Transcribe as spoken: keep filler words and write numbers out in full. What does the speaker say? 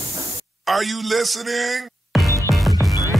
Are you listening?